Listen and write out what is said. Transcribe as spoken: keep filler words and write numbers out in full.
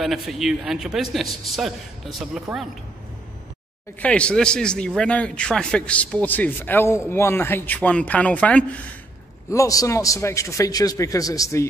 Benefit you and your business. So let's have a look around. Okay, so this is the Renault Trafic Sportive L one H one panel van. Lots and lots of extra features because it's the